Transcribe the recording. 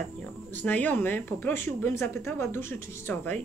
Znajomy poprosił, bym zapytała duszy czyśćcowej,